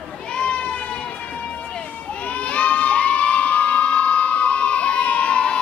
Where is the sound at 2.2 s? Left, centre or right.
Left.